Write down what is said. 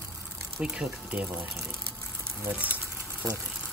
We cook the devil out of it. Let's flip it.